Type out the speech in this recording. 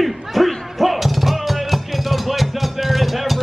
2, 3, 4. All right, let's get those legs up there. If ever.